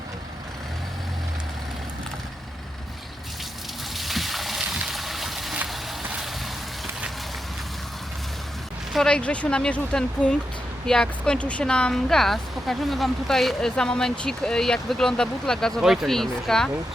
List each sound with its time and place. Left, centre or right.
3.9 s a sound: centre
9.0 s speech: centre
15.8 s speech: centre